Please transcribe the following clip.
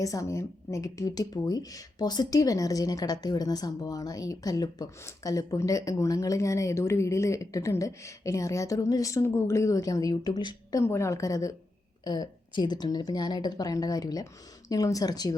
സമയം നെഗറ്റിവിറ്റി പോയി പോസിറ്റീവ് എനർജീനെ കടത്തി വിടുന്ന സംഭവമാണ് ഈ കല്ലുപ്പ്. കല്ലുപ്പിന്റെ ഗുണങ്ങൾ ഞാൻ ഏതോ ഒരു വീഡിയോയിൽ ഇട്ടിട്ടുണ്ട്. ഇനി അറിയാത്തവരൊന്ന് ജസ്റ്റ് ഒന്ന് ഗൂഗിൾ ചെയ്ത് നോക്കിയാൽ മതി. യൂട്യൂബിൽ ഇഷ്ടം പോലെ ആൾക്കാരത് ചെയ്തിട്ടുണ്ട്. ഇപ്പം ഞാനായിട്ടത് പറയേണ്ട കാര്യമില്ല, നിങ്ങളൊന്ന് സെർച്ച് ചെയ്ത്.